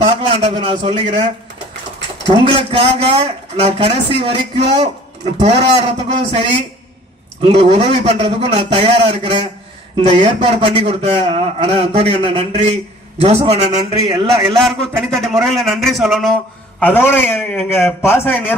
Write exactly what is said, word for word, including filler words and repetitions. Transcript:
பார்க்கலான்றதை நான் சொல்லிக்கிறேன். உங்களுக்காக நான் கடைசி வரைக்கும் போராடுறதுக்கும் சரி, உங்களுக்கு உதவி பண்றதுக்கும் நான் தயாரா இருக்கிறேன். இந்த ஏற்பாடு பண்ணி கொடுத்த அ- அண்ணா அந்தோணி அண்ணா நன்றி, ஜோசப் அண்ணா நன்றி. எல்லா எல்லாருக்கும் தனித்தனி முறையில நன்றி சொல்லணும். அதோட எ- எங்க பாசறை.